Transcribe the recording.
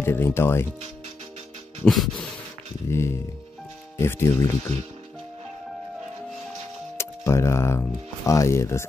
That they die. Yeah, if they're really good. But yeah, this.